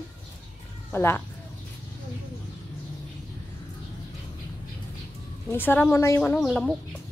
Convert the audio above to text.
Wala. Isara mo na yung ano, lamok.